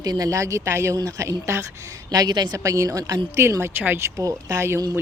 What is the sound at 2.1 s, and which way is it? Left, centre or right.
Speech, right.